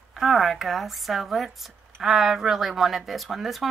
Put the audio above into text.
Alright guys, so I really wanted this one. This one